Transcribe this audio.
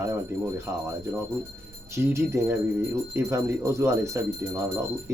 ထဲမှာတင်ဖို့လေးခါပါတယ်ကျွန်တော်အခု G ထိတင်ခဲ့ပြီးပြီ။အခု A family အုပ်စုကနေဆက်ပြီးတင်သွားမယ်နော်အခု။